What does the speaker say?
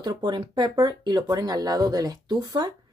Otro ponen pepper y lo ponen al lado de la estufa.